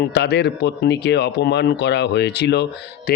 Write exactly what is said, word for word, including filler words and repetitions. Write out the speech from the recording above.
তাদের পত্নীকে অপমান করা হয়েছিল।